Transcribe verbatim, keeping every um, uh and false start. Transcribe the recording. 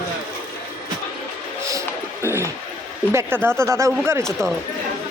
ব্যাগটা দাও তো দাদা, উপকার হয়েছে তো।